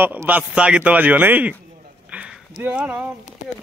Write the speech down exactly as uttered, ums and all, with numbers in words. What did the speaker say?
ବାସା ଗୀତ ବାଜିବ ନାଇଁ।